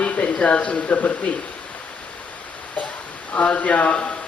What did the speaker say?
त्यांच्या सुमित्र पत्नी आज या.